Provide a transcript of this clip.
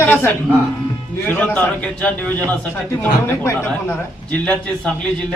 शिरोळ तालुक्याच्या नियोजनासाठी तिथं बैठक म्हणून एक बैठक होणार आहे. जिल्ह्याचे सांगली जिल्ह्यात.